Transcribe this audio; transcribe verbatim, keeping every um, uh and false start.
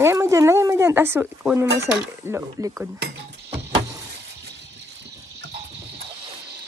Lagay mo dyan, lagay mo dyan. Tapos kunin mo sa likod.